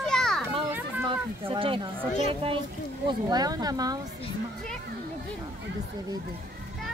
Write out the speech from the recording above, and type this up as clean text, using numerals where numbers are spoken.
Malo se izmaknite, Leona. Sačekaj. Leona, malo se izmaknite. Tako da se vidi.